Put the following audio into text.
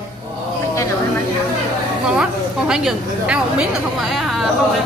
Ngon quá, không phải dừng ăn một miếng là không phải.